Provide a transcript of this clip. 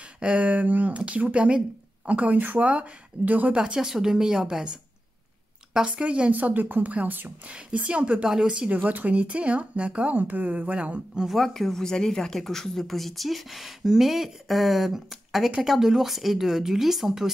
Qui vous permet, encore une fois, de repartir sur de meilleures bases. Parce qu'il y a une sorte de compréhension. Ici, on peut parler aussi de votre unité, hein, d'accord? On peut, voilà, on voit que vous allez vers quelque chose de positif, mais avec la carte de l'ours et du lys, on peut